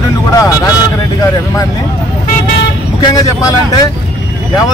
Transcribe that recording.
నుండి కూడా రాజశేఖర రెడ్డి గారి అభిమానిని. ముఖ్యంగా చెప్పాలంటే యావత్